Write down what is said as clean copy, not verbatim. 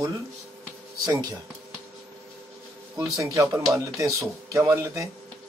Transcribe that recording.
कुल संख्या अपन मान लेते हैं 100। क्या मान लेते हैं?